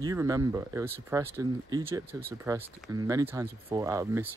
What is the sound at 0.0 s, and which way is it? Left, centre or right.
Speech, centre.